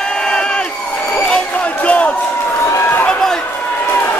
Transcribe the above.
Oh my God! Oh my!